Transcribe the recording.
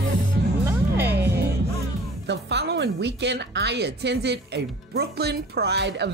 Nice. The following weekend, I attended a Brooklyn Pride event.